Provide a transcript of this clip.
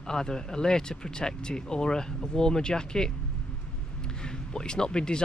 either a layer to protect it or a warmer jacket. But it's not been designed.